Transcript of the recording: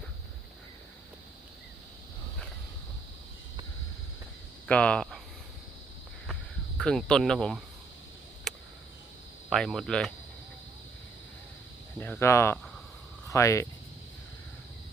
ก็ ครึ่งต้นนะผม ไปหมดเลย เดี๋ยวก็ ค่อย